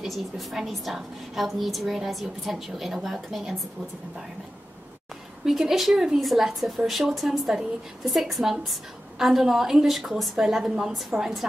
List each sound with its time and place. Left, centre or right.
0.0 s a woman's voice: centre
5.4 s a woman's voice: centre